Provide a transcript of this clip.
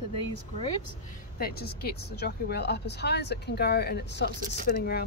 To these grooves, that just gets the jockey wheel up as high as it can go, and it stops it spinning around.